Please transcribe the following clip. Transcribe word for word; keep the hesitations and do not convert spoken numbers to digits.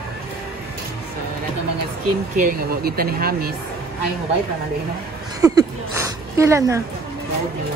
So, nato mga skincare nga wa kita ni Hamis. Ay, mabait na man no. Pila na? Bayad.